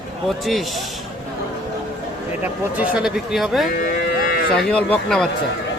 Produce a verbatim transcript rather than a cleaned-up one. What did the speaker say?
পঁচিশ, এটা পঁচিশ হলে বিক্রি হবে। শাহিওয়াল বকনা বাচ্চা।